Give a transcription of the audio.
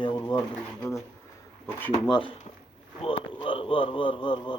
Yavru vardır burada da. Bakayım var. Var var var var var var.